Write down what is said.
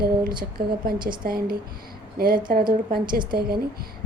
రోజులు చక్కగా పనిచేస్తాయండి. నెల తర్వాత కూడా పనిచేస్తాయి కానీ.